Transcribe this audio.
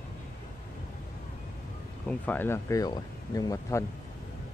Không phải là cây ổi nhưng mà thân.